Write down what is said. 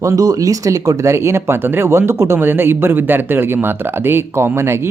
ಒಂದು ಲಿಸ್ಟಲ್ಲಿ ಕೊಟ್ಟಿದ್ದಾರೆ. ಏನಪ್ಪಾ ಅಂತಂದ್ರೆ, ಒಂದು ಕುಟುಂಬದಿಂದ ಇಬ್ಬರು ವಿದ್ಯಾರ್ಥಿಗಳಿಗೆ ಮಾತ್ರ, ಅದೇ ಕಾಮನ್ ಆಗಿ.